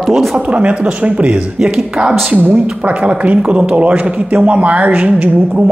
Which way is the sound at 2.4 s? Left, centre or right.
Right.